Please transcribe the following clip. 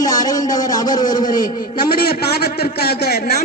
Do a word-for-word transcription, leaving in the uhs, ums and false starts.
அறைந்தவர் அவர் ஒருவரே. நம்முடைய பாவத்திற்காக நாம்.